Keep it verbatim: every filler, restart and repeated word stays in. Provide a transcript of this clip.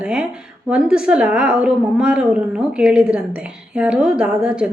ಒಂದು ಸಲ ಅವರು ಮಮ್ಮಾರವರನ್ನು ಕೇಳಿದ್ರಂತೆ. ಯಾರು? ದಾದಾ.